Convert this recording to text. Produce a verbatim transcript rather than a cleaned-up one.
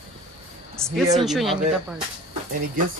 Специи ничего не добавить. Any guess?